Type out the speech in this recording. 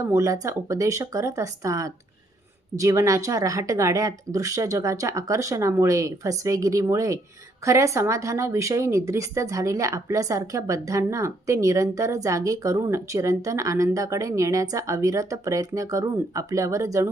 मोलाचा उपदेश करत असतात. जीवनाच्या रहाटगाड्यात दृश्य जगाच्या आकर्षणामुळे, फसवेगिरीमुळे खऱ्या समाधानाविषयी निद्रिस्त झालेल्या आपल्यासारख्या बद्धांना ते निरंतर जागे करून चिरंतन आनंदाकडे नेण्याचा अविरत प्रयत्न करून आपल्यावर जणू.